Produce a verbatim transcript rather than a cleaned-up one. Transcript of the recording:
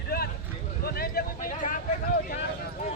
ตัวไหนยังไม่มีฉากไปเข้าฉาก.